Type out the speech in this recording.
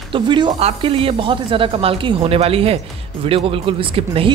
तो वीडियो आपके लिए बहुत ही ज़्यादा कमाल की होने वाली है। वीडियो को बिल्कुल भी स्किप नहीं।